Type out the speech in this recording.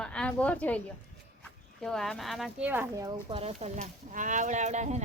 આ બોર જોઈ લ્યો. જો આમાં કેવા છે ઉપર અસલના, આ આવડા આવડા છે ને.